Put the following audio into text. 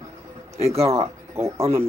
And God gonna honor me.